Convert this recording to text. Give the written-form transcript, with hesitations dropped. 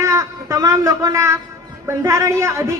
તમામ લોકોના બંધારણીય અધિકાર.